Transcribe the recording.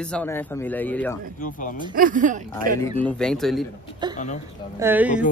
Né, família? Aí ele, ó. O que eu vou falar mesmo? Aí ele, no vento, ele... Ah, não? É isso.